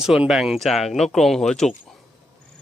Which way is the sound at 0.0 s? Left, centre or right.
Centre.